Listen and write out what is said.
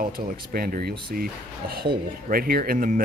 Palatal expander, you'll see a hole right here in the middle.